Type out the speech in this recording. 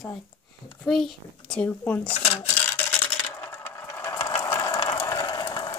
Side. 3, 2, 1, start.